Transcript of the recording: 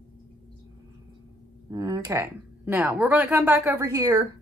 Okay, now we're going to come back over here.